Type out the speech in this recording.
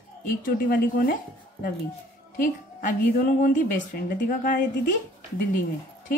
एक चोटी वाली कौन है? लवली, ठीक। अब ये दोनों कौन थी? Best friend. लतिका कहाँ रहती थी? दिल्ली में, ठीक।